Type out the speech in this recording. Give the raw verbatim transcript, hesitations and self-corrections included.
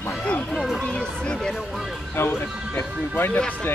Yeah, you can only be U C, they don't want it. No, if, if we wind up staying.